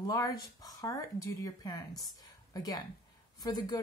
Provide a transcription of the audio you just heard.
Large part due to your parents. Again, for the good.